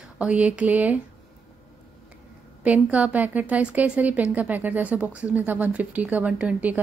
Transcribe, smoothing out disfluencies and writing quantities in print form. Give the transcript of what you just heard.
और ये क्ले है, पेन का पैकेट था, इसका ऐसा ही पेन का पैकेट था, ऐसे बॉक्सेस में था 150 का, 120 का।